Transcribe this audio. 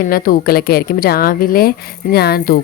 പിന്നെ തൂക്കലൊക്കെ ആയിരിക്കും. രാവിലെ ഞാൻ തൂക്കും.